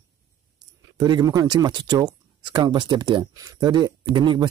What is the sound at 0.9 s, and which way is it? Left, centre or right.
A man's voice, right.